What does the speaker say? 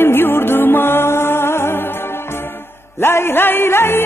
Yurduma. Lay lay lay.